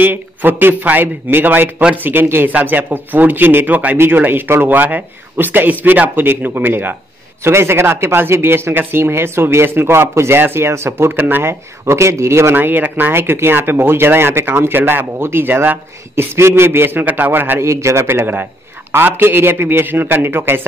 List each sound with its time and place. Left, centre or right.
0.0 s speech: right
7.4 s speech: right
11.1 s speech: right
11.8 s speech: right
12.5 s speech: right
13.1 s speech: right
16.3 s speech: right
17.6 s speech: right
18.0 s speech: right